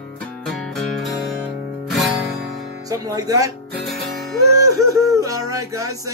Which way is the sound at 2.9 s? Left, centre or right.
Centre.